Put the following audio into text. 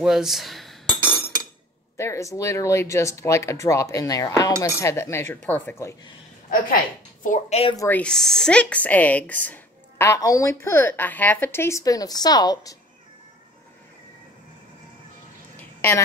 There is literally just like a drop in there. I almost had that measured perfectly. Okay, for every 6 eggs, I only put a half a teaspoon of salt and a